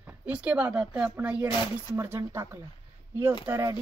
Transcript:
इसके बाद आता है अपना ये reddish magenta colour, ये होता है रेडिश।